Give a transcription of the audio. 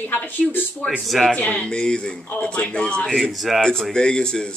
You have a huge sports weekend. Amazing. it's Oh my amazing. gosh. Exactly. It's Vegas's.